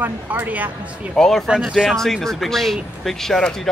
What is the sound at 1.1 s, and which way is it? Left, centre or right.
Speech, centre.